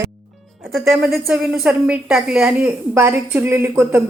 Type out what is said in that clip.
आता त्यामध्ये चवीनुसार मीठ टाकले आणि बारीक चिरलेली कोथिंबीर.